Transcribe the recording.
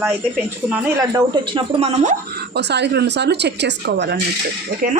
అయితే పెంచుకున్నాను. ఇలా డౌట్ వచ్చినప్పుడు మనము ఒకసారికి 2 సార్లు చెక్ చేసుకోవాలన్నట్టు, ఓకేనా.